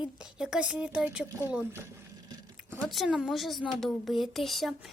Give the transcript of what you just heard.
Якась літаюча колонка. От це нам може знадобитися.